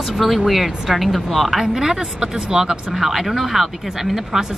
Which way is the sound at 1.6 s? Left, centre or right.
Right.